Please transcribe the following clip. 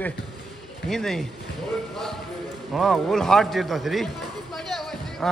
ཡིན་དང་ཡིན། World Heart Day དང་དེ་རིང་།